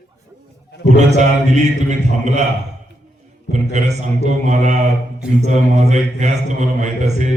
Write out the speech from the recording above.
पुढं चाल दिली, तुम्ही थांबला. पण खरं सांगतो, मला तुमचा माझा इतिहास तुम्हाला माहित असेल.